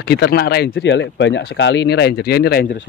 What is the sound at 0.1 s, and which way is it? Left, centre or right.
Speech, left.